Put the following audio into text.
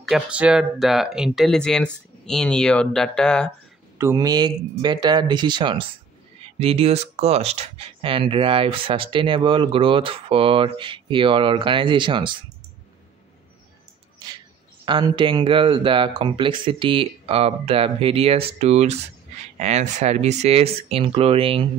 Capture the intelligence in your data to make better decisions, reduce cost, and drive sustainable growth for your organizations. Untangle the complexity of the various tools and services, including